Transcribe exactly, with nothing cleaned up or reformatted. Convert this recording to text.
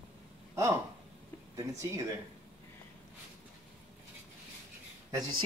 Oh, didn't see you there. As you see.